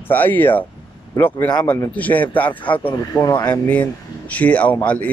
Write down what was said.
فأي block بينعمل من تجاهي بتعرف حالكم بتكونوا عاملين شيء أو معلقين.